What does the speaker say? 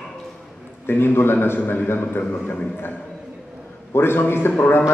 teniendo la nacionalidad norteamericana. Por eso en este programa